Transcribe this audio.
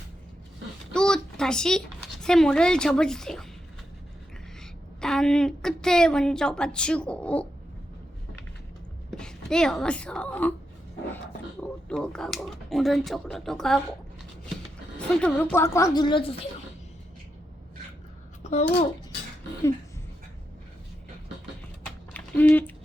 또 다시 세모를 접어주세요. 일단 끝에 먼저 맞추고 내려와서 또 가고 오른쪽으로 또 가고 손톱으로 꽉꽉 눌러주세요. 그리고.